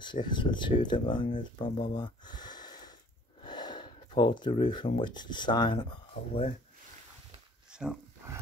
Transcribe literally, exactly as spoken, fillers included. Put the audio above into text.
Six for two the bangers, blah blah blah. Pulled the roof in which the sign away. So.